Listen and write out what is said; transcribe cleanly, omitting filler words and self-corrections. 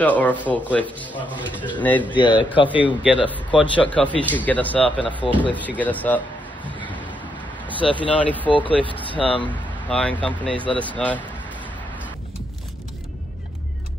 Or a forklift. Need the coffee, we'll get a quad shot coffee should get us up, and a forklift should get us up. So if you know any forklift hiring companies, let us know.